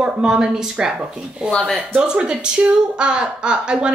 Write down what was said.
Mom and Me Scrapbooking. Love it. Those were the two I wanted.